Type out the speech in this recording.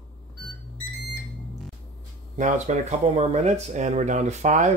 Now it's been a couple more minutes and we're down to 5.